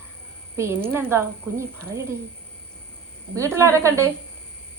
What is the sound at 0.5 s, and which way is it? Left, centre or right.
Speech, centre.